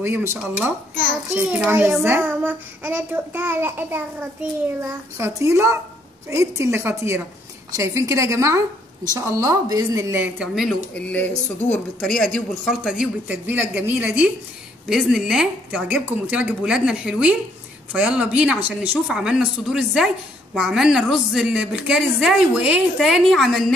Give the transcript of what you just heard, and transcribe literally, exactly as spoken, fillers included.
ما شاء الله. شايفين عامله خطيرة يا إزاي؟ ماما، أنا دقتها لقيتها خطيرة. خطيرة، انت اللي خطيرة. شايفين كده يا جماعة؟ ان شاء الله بإذن الله تعملوا الصدور بالطريقة دي وبالخلطه دي وبالتتبيله الجميلة دي، بإذن الله تعجبكم وتعجب ولادنا الحلوين. فيلا بينا عشان نشوف عملنا الصدور إزاي وعملنا الرز بالكاري إزاي وإيه تاني عملناه.